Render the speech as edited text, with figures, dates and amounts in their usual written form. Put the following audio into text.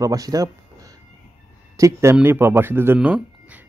প্রবাসীরা, ঠিক তেমনি প্রবাসীদের জন্য।